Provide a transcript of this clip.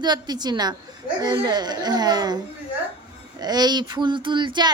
পারতেছি না। হ্যাঁ, এই ফুল তুলছে।